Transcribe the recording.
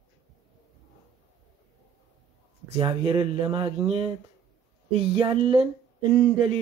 እግዚአብሔርን ለማግኘት እያለን እንደሌ።